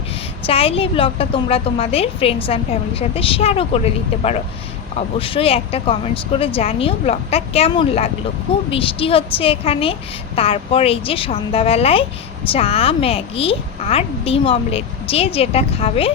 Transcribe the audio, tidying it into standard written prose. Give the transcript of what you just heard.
চাইলে ব্লগটা তোমরা তোমাদের ফ্রেন্ডস অ্যান্ড ফ্যামিলির সাথে শেয়ারও করে দিতে পারো। অবশ্যই একটা কমেন্টস করে জানিও ব্লগটা কেমন লাগলো। খুব বৃষ্টি হচ্ছে এখানে। তারপর এই যে সন্ধ্যাবেলায় চা, ম্যাগি আর ডিম অমলেট, যে যেটা খাবে।